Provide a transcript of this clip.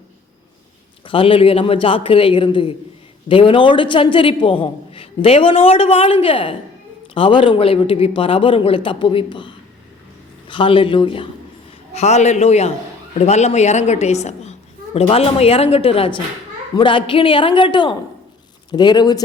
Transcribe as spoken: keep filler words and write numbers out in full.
ஹல்லேலூயா. நம்ம ஜாக்கிரதையாக இருந்து தேவனோடு சஞ்சரிப்போம். தேவனோடு வாழுங்க. அவர் உங்களை விடுவிப்பார், அவர் உங்களை தப்புவிப்பார். ஹல்லேலூயா, ஹல்லேலூயா. உடைய வல்லமை இறங்கட்டும் ஏசப்பா, உடைய வல்லமை இறங்கட்டும் ராஜா, உங்களுடைய அக்கினி இறங்கட்டும். இந்த இரவு.